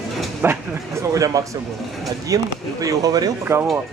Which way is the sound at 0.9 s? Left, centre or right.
Right.